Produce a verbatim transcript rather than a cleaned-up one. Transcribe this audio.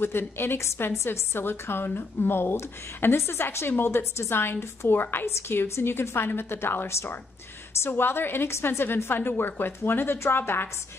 With an inexpensive silicone mold. And this is actually a mold that's designed for ice cubes, and you can find them at the dollar store. So while they're inexpensive and fun to work with, one of the drawbacks